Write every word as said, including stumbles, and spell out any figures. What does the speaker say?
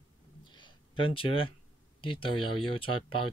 跟住呢，呢度又要再爆。